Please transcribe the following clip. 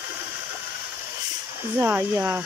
Za ya.